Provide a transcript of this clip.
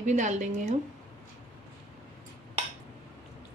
भी डाल देंगे हम।